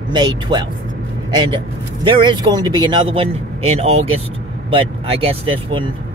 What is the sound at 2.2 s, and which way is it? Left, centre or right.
Speech, centre.